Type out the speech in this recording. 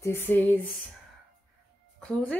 This is closet.